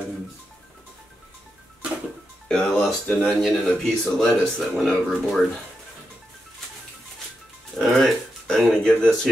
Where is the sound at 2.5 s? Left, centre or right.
Centre.